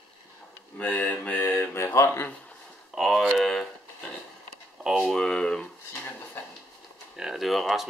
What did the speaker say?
Med hånden. Og Sig, hvem der fandt. Ja, det var Rasmus.